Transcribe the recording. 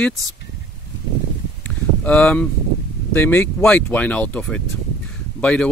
They make white wine out of it. By the